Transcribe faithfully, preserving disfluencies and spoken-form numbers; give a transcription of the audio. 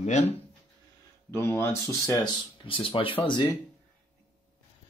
Tá vendo? Download de sucesso, que vocês podem fazer.